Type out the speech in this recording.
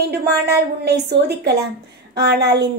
வேண்டுமானால் உன்னை சோதிக்கலாம். ஆனால் இந்த